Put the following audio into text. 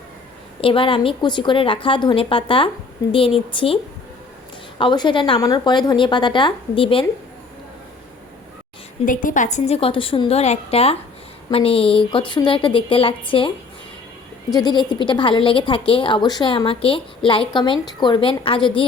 এবার আমি কুচি করে রাখা ধনে পাতা দিয়ে নিচ্ছি। অবশ্যই এটা নামানোর পরে ধনিয়া পাতাটা দিবেন। দেখতেই পাচ্ছেন যে কত সুন্দর একটা দেখতে লাগছে। যদি রেসিপিটা ভালো লেগে থাকে অবশ্যই আমাকে লাইক কমেন্ট করবেন, আর যদি